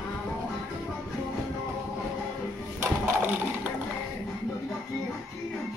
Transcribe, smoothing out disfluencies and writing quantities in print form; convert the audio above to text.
(no speech)